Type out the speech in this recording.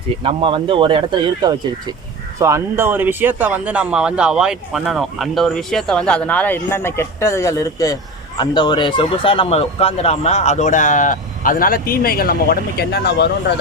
நம்ம வந்து ஒரு இடத்துல இருக்க வச்சிருச்சு. ஸோ அந்த ஒரு விஷயத்த வந்து நம்ம வந்து அவாய்ட் பண்ணணும். அந்த ஒரு விஷயத்த வந்து அதனால் என்னென்ன கெட்டதுகள் இருக்குது, அந்த ஒரு சொகுசாக நம்ம உட்காந்துடாம அதனால தீமைகள் நம்ம உடம்புக்கு என்னென்ன வருன்றதை.